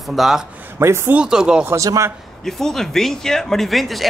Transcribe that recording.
Vandaag. Maar je voelt het ook al gewoon, zeg maar, je voelt een windje, maar die wind is echt.